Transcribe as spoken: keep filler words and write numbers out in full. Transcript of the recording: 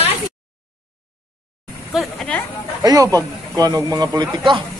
Ano? Ayaw pag kuan og mga politika.